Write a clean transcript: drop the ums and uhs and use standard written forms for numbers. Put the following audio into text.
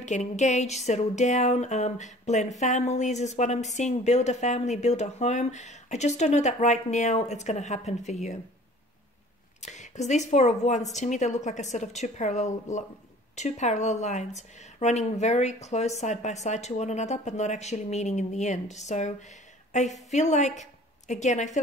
Get engaged, settle down, blend families is what I'm seeing, build a family, build a home. I just don't know that right now it's going to happen for you. Because these Four of Wands, to me, they look like a set of two parallel lines running very close side by side to one another, but not actually meeting in the end. So I feel like, again, I feel